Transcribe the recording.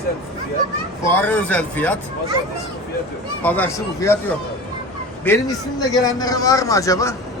Fiyat. Fuara özel fiyat. Pazartesi bu fiyat yok. Pazartesi bu fiyat yok. Benim ismimle gelenlere var mı acaba?